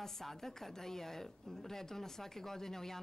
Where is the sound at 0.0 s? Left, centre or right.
Centre.